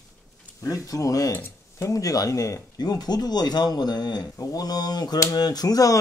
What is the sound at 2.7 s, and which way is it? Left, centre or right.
Speech, left.